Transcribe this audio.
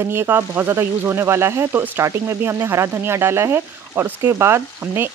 धनिया का बहुत ज़्यादा यूज़ होने वाला है, तो स्टार्टिंग में भी हमने हरा धनिया डाला है और उसके बाद हमने